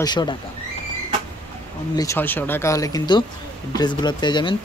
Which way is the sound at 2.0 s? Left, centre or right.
Centre.